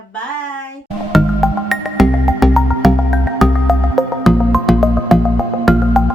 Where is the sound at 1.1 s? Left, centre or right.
Centre.